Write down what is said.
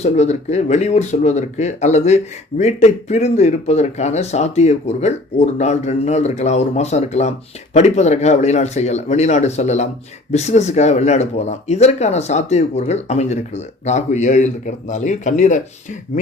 செல்வதற்கு, வெளியூர் செல்வதற்கு அல்லது வீட்டை பிரிந்து இருப்பதற்கான சாத்தியக்கூறுகள் ஒரு நாள் 2 நாள் இருக்கலாம், ஒரு மாதம் இருக்கலாம். படிப்பதற்காக வெளிநாடு செல்லலாம், பிஸ்னஸுக்காக வெளிநாடு போகலாம். இதற்கான சாத்தியக்கூறுகள் அமைந்திருக்கிறது. ராகு 7 இருக்கிறதுனாலையும் கண்ணீரை.